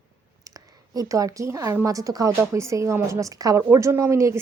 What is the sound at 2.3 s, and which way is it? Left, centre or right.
Speech, right.